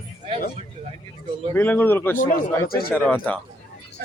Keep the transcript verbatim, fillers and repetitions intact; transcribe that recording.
వీళ్ళని కూడా దొరకొచ్చిన అయిపోయిన తర్వాత.